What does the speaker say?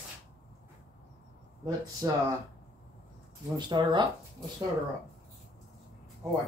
Let's, you want to start her up? Let's start her up. Oh, I